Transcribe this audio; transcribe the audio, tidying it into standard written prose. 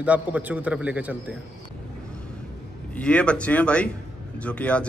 आपको बच्चों की तरफ लेकर चलते हैं। ये बच्चे हैं भाई जो कि आज।